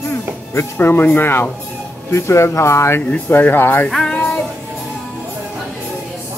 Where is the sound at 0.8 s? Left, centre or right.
Left.